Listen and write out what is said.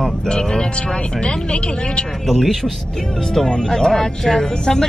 Take the next right, then make a U-turn. The leash was still on the dog, too. Somebody.